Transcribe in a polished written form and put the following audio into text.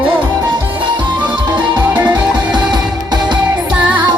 สาว